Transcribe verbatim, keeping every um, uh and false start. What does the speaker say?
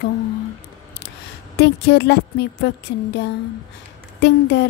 Gone. Think you left me broken down. Think that.